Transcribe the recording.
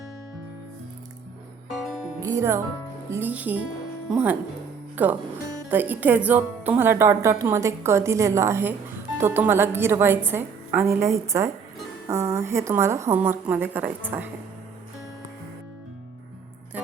गिरव, लिही, म्हण क. तर इथे जो तुम्हाला डॉट डॉटमध्ये क दिलेला आहे तो तुम्हाला गिरवायचा आहे आणि लिहायचा आहे. हे तुम्हाला होमवर्कमध्ये करायचं आहे. तर.